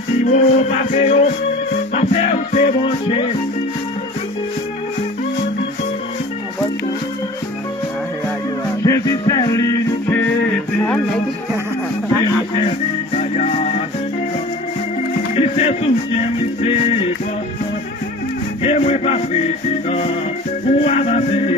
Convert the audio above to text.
Pi wo pase yo, pase ou se Bondye. Jezi sèl li nou. Se li sèl ki bay asirans. Li se soutyen m, li se fòs mwen. E mwen pa prezidan pou avanse.